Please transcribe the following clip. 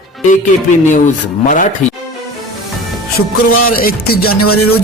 AKP news Marathi. शुक्रवार 31 जानेवारी रोजी.